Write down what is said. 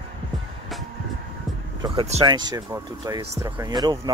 Trochę trzęsie, bo tutaj jest trochę nierówno.